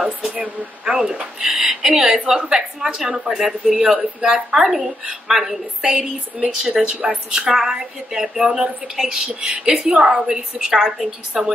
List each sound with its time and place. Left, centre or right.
0.8 s a woman's voice: centre
3.8 s a woman's voice: centre
5.8 s speech: centre
7.3 s a woman's voice: centre
9.3 s a woman's voice: right